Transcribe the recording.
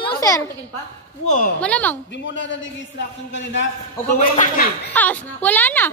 Mo, sir. Wow. Malamang. Di mo na narinig instruction kanina. 20. Ah, wala na.